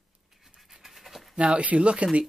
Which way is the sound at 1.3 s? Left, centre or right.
Right.